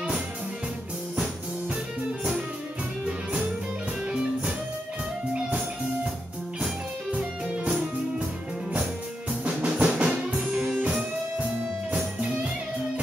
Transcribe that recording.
(no speech)